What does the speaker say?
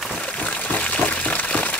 (no speech)